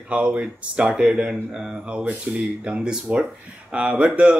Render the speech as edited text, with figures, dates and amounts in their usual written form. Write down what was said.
How it started and how we actually done this work. But the